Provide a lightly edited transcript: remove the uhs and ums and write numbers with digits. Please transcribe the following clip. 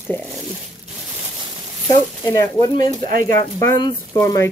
So, and at Woodman's, I got buns for my